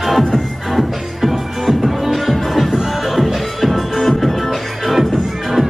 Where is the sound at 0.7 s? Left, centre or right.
Centre.